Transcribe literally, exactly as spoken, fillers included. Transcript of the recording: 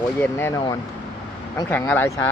เย็นแน่นอน น้ำแข็งอะไรช้า